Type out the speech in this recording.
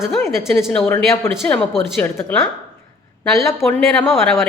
அதுவும் இதை சின்ன சின்ன உருண்டையாக பிடிச்சி நம்ம பொரித்து எடுத்துக்கலாம். நல்லா பொன்னிறமாக வர.